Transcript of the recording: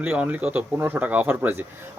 Only কত? 1500 টাকা offer প্রাইসে।